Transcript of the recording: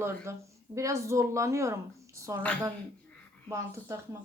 Olurdu. Biraz zorlanıyorum sonradan bantı takmak.